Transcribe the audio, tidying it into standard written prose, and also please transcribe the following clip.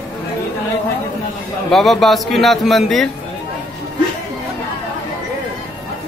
बाबा बासुकीनाथ मंदिर।